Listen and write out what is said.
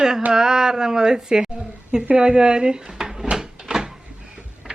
Гарно, молодці. Відкривай двері.